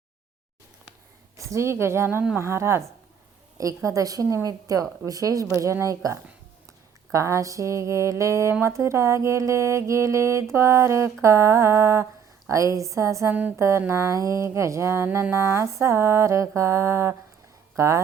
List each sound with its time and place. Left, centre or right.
1.4 s mantra: right
3.8 s speech: right
7.1 s mantra: right
17.7 s speech: right